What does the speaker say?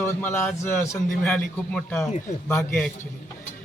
मला आज संधी मिळाली, खूप मोठा भाग्य आहे ॲक्च्युली.